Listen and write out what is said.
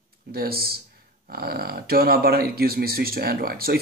this turn off button, it gives me switch to Android. So if